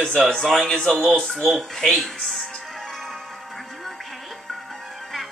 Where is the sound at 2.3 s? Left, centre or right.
Centre.